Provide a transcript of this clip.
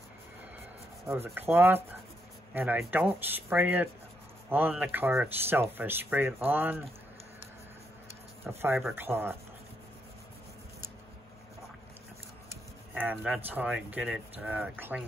Of the cloth, and I don't spray it on the car itself. I spray it on the fibercloth. And that's how I get it clean.